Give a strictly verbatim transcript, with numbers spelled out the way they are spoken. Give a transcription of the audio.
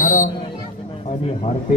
अनि हर्पे।